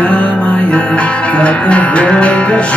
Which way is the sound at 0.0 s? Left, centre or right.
Left.